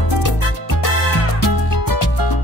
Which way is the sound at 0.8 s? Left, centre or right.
Left.